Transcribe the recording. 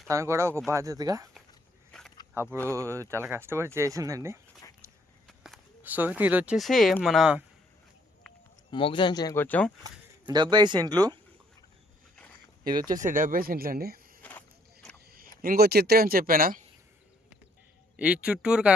తను కూడా ఒక బాధ్యతగా అప్పుడు చాలా కష్టపడి చేసిందండి. సో ఇది వచ్చేసి మన మొక్కజొన్న చేనుకి వచ్చాం. 70 సెంట్లు. ఇది వచ్చేసి 70 సెంట్లు అండి. ఇంకో చిత్రం చెప్పానా, ఈ చుట్టూరు.